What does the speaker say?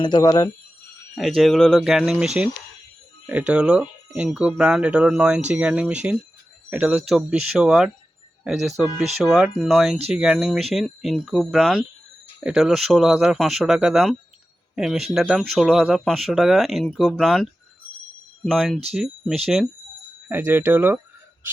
নিতে পারেন। এই যে এগুলো হলো গ্রাইন্ডিং মেশিন, এটা হলো ইনকো ব্র্যান্ড, এটা হলো 9 ইঞ্চি গ্রাইন্ডিং মেশিন, এটা হলো 2400 ওয়াট। এই যে 2400 ওয়াট 9 ইঞ্চি grinding machine, ইনকো brand, এটা হলো 16,500 টাকা দাম। এই মেশিনটার দাম 16,500 টাকা, ইনকো ব্র্যান্ড 9 ইঞ্চি মেশিন। এই যে এটা হলো।